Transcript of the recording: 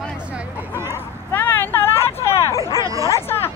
三娃，你到哪去？过来噻。